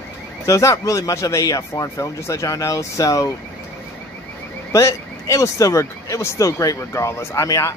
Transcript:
So it's not really much of a foreign film, just to let y'all know. So, but it was still great regardless. I mean,